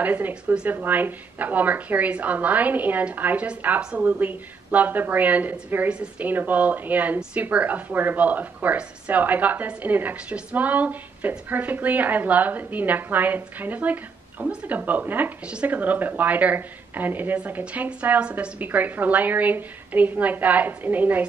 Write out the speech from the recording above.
That is an exclusive line that Walmart carries online, and I just absolutely love the brand. It's very sustainable and super affordable, of course. So I got this in an extra small, fits perfectly. I love the neckline. It's kind of like almost like a boat neck. It's just like a little bit wider, and it is like a tank style, so this would be great for layering, anything like that. It's in a nice